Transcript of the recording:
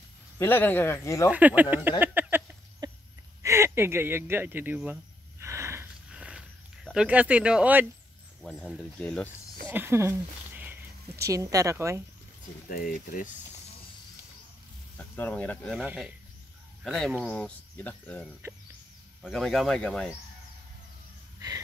Pila kan ka kilo? 100? Yaga-yaga jadi ba? Tugas tinuod. 100 kilos. Cinta ra ko eh. 83. Sakto ra mangidak na kay kana imong gidak-an. Pagamay-gamay gamay.